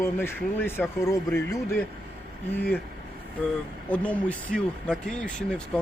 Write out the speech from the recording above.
Знайшлися хоробрі люди, і одному з сіл на Київщині.